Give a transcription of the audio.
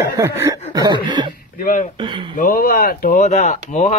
ဒီမှာလောဘဒေါသမောဟ။